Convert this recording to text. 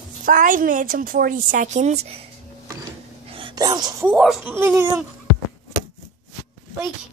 5 minutes and 40 seconds. That's 4 minutes and like.